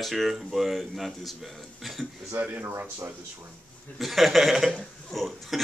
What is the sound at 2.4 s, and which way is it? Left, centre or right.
Speech, right.